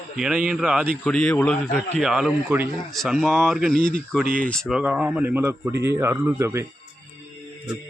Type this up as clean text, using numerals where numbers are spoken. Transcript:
இணைகின்ற ஆதிக்கொடியே உலகு கட்டி ஆளும் கொடியே சன்மார்க்க நீதிக்கொடியே சிவகாம நிமலக் கொடியே அருளுகவே.